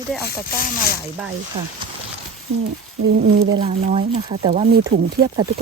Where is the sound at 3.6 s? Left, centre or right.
Centre.